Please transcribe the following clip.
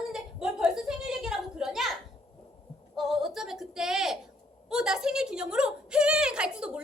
뭘 벌써 생일 얘기라고 그러냐? 어쩌면 그때 나 생일 기념으로 해외여행 갈지도 몰라.